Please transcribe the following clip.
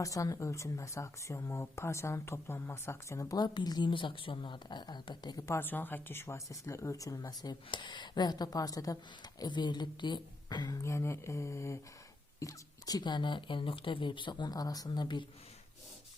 Parçanın ölçülməsi aksiomu, parçanın toplanması aksiomu. Bunlar bildiyimiz aksiomlardır əlbəttə ki, parçanın xəttkeş vasitəsilə ölçülməsi və yaxud da parçada verilibdir, yəni iki dənə, yəni nöqtə veribsə, onun arasında bir.